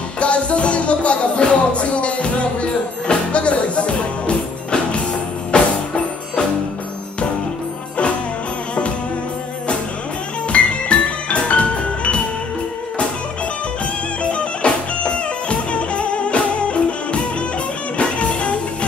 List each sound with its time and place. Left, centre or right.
0.2 s music: left
10.5 s music: left
14.2 s music: left